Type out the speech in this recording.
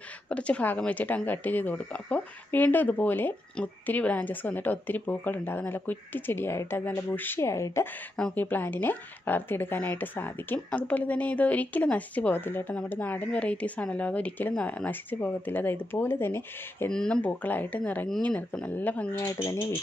കുറച്ച് ഭാഗം വെച്ചിട്ട് അങ്ങ് കട്ട് ചെയ്ത് കൊടുക്കും. അപ്പോൾ വീണ്ടും ഇതുപോലെ ഒത്തിരി ബ്രാഞ്ചസ് വന്നിട്ട് ഒത്തിരി പൂക്കളുണ്ടാകും. നല്ല കുറ്റിച്ചെടിയായിട്ട് അത് നല്ല ബുഷിയായിട്ട് നമുക്ക് ഈ പ്ലാന്റിനെ വളർത്തിയെടുക്കാനായിട്ട് സാധിക്കും. അതുപോലെ തന്നെ ഇത് ഒരിക്കലും നശിച്ചു പോകത്തില്ല കേട്ടോ. നമ്മുടെ നാടൻ വെറൈറ്റീസ് ആണല്ലോ, അതൊരിക്കലും നശിച്ചു പോകത്തില്ല. അത് ഇതുപോലെ തന്നെ എന്നും പൂക്കളായിട്ട് നിറഞ്ഞു നിൽക്കും. നല്ല ഭംഗിയായിട്ട് തന്നെ.